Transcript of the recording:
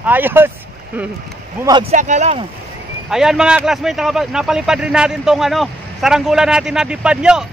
Ayos. Bumagsak na lang. Ayan mga classmate, napalipad rin natin tong ano, saranggola natin na dipanyo.